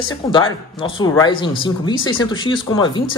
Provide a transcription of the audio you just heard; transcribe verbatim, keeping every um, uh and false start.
Secundário, nosso Ryzen cinco mil e seiscentos X com uma vinte.